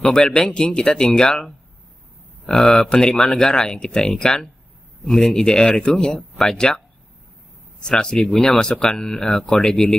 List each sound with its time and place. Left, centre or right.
0.0 s speech: centre
2.4 s speech: centre
7.8 s speech: centre